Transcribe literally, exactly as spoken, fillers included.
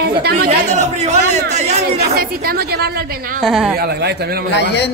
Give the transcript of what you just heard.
Necesitamos, los frijoles, está allá, mira. Necesitamos llevarlo al venado. Sí, a la Gladys también la vamos a llevar.